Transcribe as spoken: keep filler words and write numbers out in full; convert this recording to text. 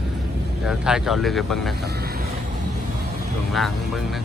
เดี๋ยวท้ายจอลึกไปเบิ่งนะครับ ช่วงล่างเบิ่งนะ